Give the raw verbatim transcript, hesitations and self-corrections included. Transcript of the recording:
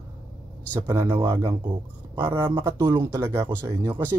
Sa pananawagan ko para makatulong talaga ako sa inyo kasi.